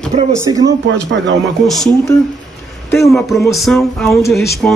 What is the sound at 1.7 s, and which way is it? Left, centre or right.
Speech, centre.